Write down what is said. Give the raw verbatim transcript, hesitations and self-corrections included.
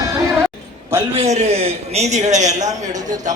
பல்வேறு நீதிகளை எல்லாம் எடுத்து.